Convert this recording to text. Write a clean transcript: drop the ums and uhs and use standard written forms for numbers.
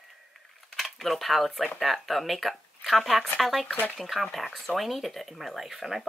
Little palettes like that. The makeup compacts. I like collecting compacts, so I needed it in my life, and I